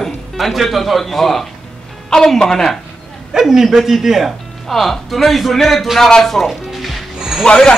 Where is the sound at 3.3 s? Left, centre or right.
Centre.